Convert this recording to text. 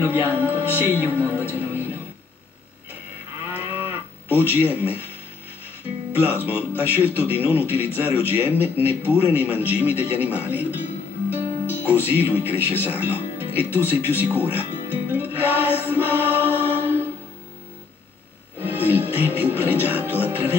Bianco, scegli un mondo genuino. OGM? Plasmon ha scelto di non utilizzare OGM neppure nei mangimi degli animali. Così lui cresce sano e tu sei più sicura. Plasmon! Il tè più pregiato attraverso